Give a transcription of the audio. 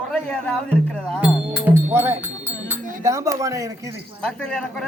குறை ஏதாவது இருக்கிறதா? குறை இதான் பகவானே எனக்கு இது. பக்தர்கள் எனக்கு குறை.